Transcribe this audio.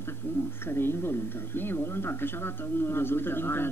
Frumos. Care e involuntar. E involuntar, că și arată unul altul, uite, aia.